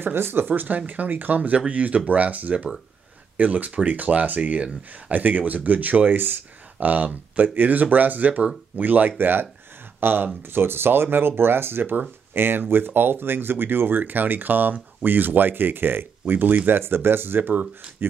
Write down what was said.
This is the first time CountyComm has ever used a brass zipper. It looks pretty classy, and I think it was a good choice. But it is a brass zipper. We like that. So it's a solid metal brass zipper. And with all the things that we do over at CountyComm, we use YKK. We believe that's the best zipper you